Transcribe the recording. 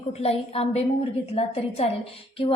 कुठलाही आंबेमोहर घेतला तरी चालेल किंवा.